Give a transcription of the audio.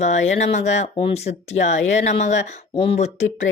நமக. ஓம் சித்யாய நமக. ஓம் புத்தி.